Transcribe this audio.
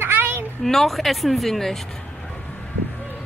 Noch essen sie nicht.